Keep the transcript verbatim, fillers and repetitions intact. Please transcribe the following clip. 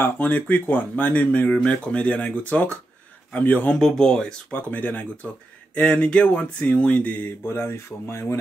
On a quick one, my name is Remain Comedian I Go Talk. I'm your humble boy, super comedian I Go Talk. And you get one thing when they bother me for mine when.